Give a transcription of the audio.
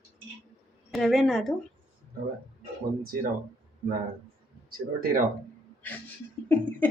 ರವೆನಾ ಅದು? ರವೆ, ಬನ್ಸಿ ರವೆ, ಚಿರೋಟಿ ರವೆ.